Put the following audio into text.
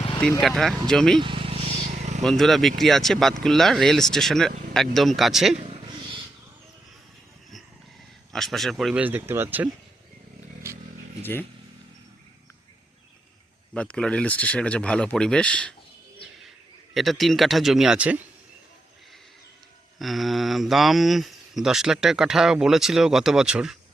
3 কাঠা জমি বন্ধুরা বিক্রি আছে, বাদকুল্লা রেল স্টেশনের একদম কাছে। আশপাশের পরিবেশ দেখতে পাচ্ছেন, যে বাদকুল্লা রেল স্টেশনের কাছে ভালো পরিবেশ। এটা 3 কাঠা জমি আছে। দাম 10 লাখ টাকা কাঠা বলেছিল গত বছর।